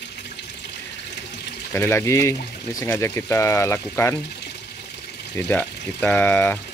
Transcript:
Sekali lagi, ini sengaja kita lakukan, tidak kita.